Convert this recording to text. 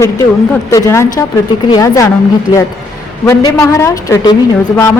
भेट देऊन भक्तजनांच्या प्रतिक्रिया जाणून घेतल्यात. Vande Maharashtra TV news, Vaman.